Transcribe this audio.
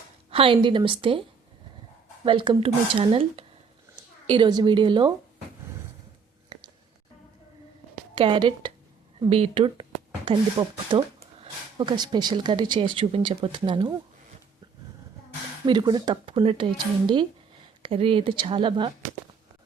Hi అండి, నమస్తే. Welcome to my channel. ఈరోజు వీడియోలో క్యారెట్, బీట్రూట్, కందిపప్పుతో ఒక స్పెషల్ కర్రీ చేసి చూపించబోతున్నాను. మీరు కూడా తప్పకుండా ట్రై చేయండి. కర్రీ అయితే చాలా బాగా.